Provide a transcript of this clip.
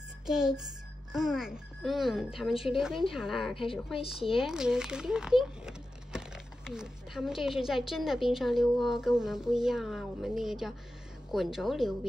Skates on. 嗯，他们去溜冰场啦，开始换鞋，他们要去溜冰。嗯，他们这是在真的冰上溜哦，跟我们不一样啊，我们那个叫滚轴溜冰。